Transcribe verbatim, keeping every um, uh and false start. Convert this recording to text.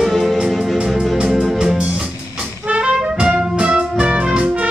(no speech)